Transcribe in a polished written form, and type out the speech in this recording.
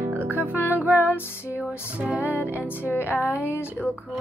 I look up from the ground, see your sad and teary eyes. You look away.